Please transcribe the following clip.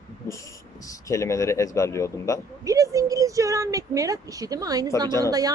Bu kelimeleri ezberliyordum ben. Biraz İngilizce öğrenmek merak işi, değil mi? Aynı zamanda Tabii canım.